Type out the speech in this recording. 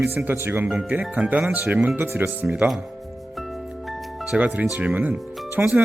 주민센터 직원분께 간단한 질문도 드렸습니다. 제가 드린 질문은 청소년